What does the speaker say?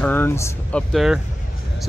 Turns up there.